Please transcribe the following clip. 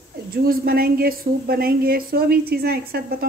Juice बनाएंगे, soup बनाएंगे, सभी चीज़ें एक साथ बताऊँ।